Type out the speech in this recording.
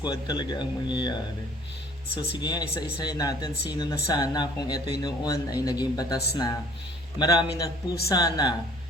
Squad talaga ang mangyayari. So sige nga, isa-isahin natin sino na sana kung ito'y noon ay naging batas na. Marami na po sana.